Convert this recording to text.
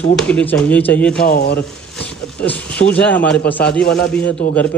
Suit के लिए चाहिए ही चाहिए था। और शूज़ है हमारे पास, शादी वाला भी है तो वो घर पे।